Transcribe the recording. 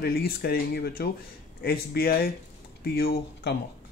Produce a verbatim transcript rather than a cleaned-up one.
Release करेंगे बच्चों S B I P O का मॉक।